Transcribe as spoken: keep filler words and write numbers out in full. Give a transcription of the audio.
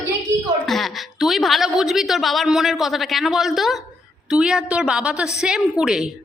গিয়ে কি করবে? হ্যাঁ, তুই ভালো বুঝবি তোর বাবার মনের কথাটা। কেন বলতো? তুই আর তোর বাবা তো সেম কুড়ে।